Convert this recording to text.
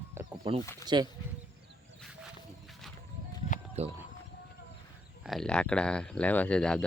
હરખું ભણવું પડશે. તો આ લાકડા લાવ્યા છે દાદા.